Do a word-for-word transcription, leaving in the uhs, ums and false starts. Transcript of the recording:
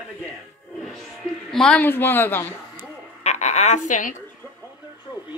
Mine was one of them. I, I, I think.